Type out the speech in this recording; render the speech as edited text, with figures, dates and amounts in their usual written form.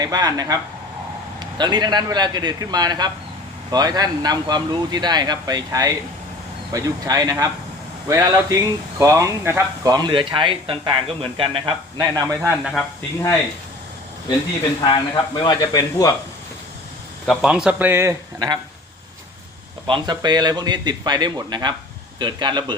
บ้านนะครับ ทั้งนี้ทั้งนั้นเวลาเกิดเหตุขึ้นมานะครับ ขอให้ท่านนำความรู้ที่ได้ครับไปใช้ ประยุกต์ใช้นะครับ เวลาเราทิ้งของนะครับของเหลือใช้ต่างๆ ก็เหมือนกันนะครับ แนะนำให้ท่านนะครับ ทิ้งให้ เป็นที่เป็นทางนะครับ ไม่ว่าจะเป็นพวก กระป๋องสเปรย์นะครับ กระป๋องสเปรย์อะไรพวกนี้ติดไฟได้หมดนะครับ เกิดการระเบิด